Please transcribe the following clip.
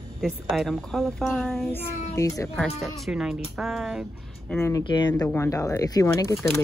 This item qualifies. These are priced at $2.95. And then again, the $1. If you want to get the